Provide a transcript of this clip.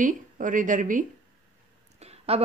और इधर भी। अब।